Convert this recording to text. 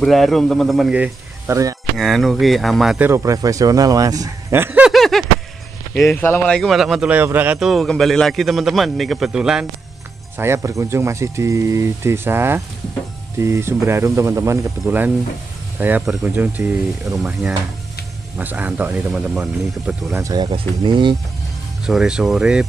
Sumberharum teman-teman nggih. Ternyata nganu ki amatir profesional, Mas. Assalamualaikum warahmatullahi wabarakatuh. Kembali lagi teman-teman. Ini kebetulan saya berkunjung masih di desa di Sumberharum teman-teman. Kebetulan saya berkunjung di rumahnya Mas Anto ini teman-teman. Ini kebetulan saya ke sini sore-sore.